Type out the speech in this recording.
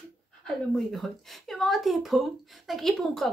Alam mo yun? Yung mga tipong, nag-ipon ka.